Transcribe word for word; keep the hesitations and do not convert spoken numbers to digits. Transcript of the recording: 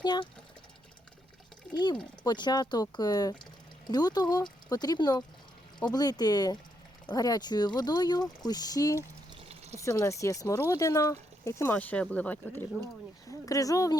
І початок е, лютого потрібно облити гарячою водою кущі. Ось у нас є смородина. Якима ще обливати потрібно? Крижовник.